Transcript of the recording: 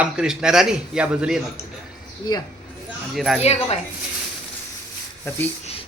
रामकृष्ण राणी या बाजूला ये ना. ये. माझी राणी. ये ग बाय. तर ती.